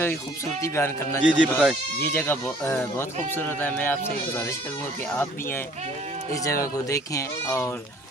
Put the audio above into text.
की खूबसूरती बयान करना जी, बताएं। ये जगह बहुत खूबसूरत है। मैं आपसे गुजारिश करूँगा कि आप भी आएँ, इस जगह को देखें और।